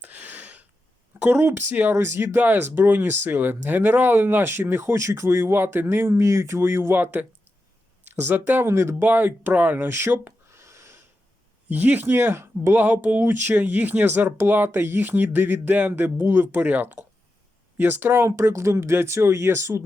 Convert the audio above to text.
Корупція роз'їдає Збройні сили. Генерали наші не хочуть воювати, не вміють воювати. Зате вони дбають правильно, щоб їхнє благополуччя, їхня зарплата, їхні дивіденди були в порядку. Яскравим прикладом для цього є суд.